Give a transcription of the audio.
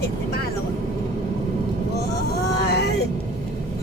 เสร็จในบ้านเราอะ โอ้ย